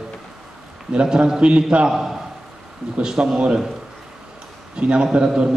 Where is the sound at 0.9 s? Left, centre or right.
Centre.